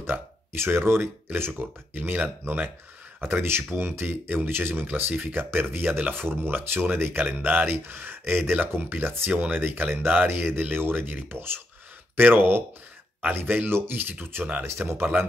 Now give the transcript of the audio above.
I suoi errori e le sue colpe. Il Milan non è a 13 punti e 11º in classifica per via della formulazione dei calendari e della compilazione dei calendari e delle ore di riposo. Però a livello istituzionale stiamo parlando